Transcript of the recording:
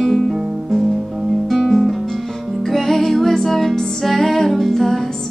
The Grey Wizard said with a